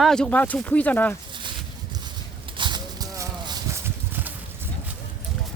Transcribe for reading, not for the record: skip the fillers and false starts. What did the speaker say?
저거 봐, 저거 보이잖아.